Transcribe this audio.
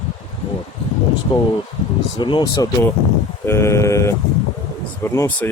От. Обов'язково звернувся.